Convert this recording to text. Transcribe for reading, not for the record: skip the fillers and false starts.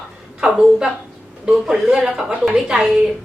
เขาดูแบบดูผลเลือดแล้วเขาก็ดูวิจัย